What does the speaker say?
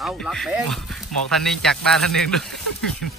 Một thanh niên chặt, ba thanh niên đứng.